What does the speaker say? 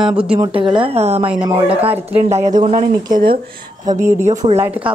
ബുദ്ധിമുട്ടുകൾ മൈനമോളുടെ കാര്യത്തിലുണ്ടായി. അതുകൊണ്ടാണ് എനിക്കത് വീഡിയോ ഫുള്ളായിട്ട്.